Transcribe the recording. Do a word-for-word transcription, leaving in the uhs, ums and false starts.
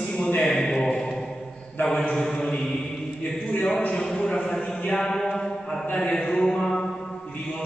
Tempo da quel giorno lì, eppure oggi ancora fatichiamo a dare a Roma il riconoscimento.